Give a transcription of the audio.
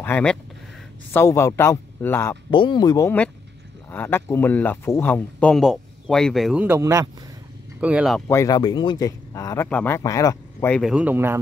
2 m, sâu vào trong là 44 m. Đất của mình là phủ hồng toàn bộ, quay về hướng đông nam, có nghĩa là quay ra biển quý anh chị, rất là mát mẻ rồi, quay về hướng đông nam.